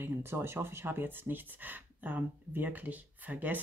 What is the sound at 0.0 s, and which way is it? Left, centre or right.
Speech, right.